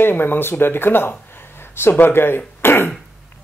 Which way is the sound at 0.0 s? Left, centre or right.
Left.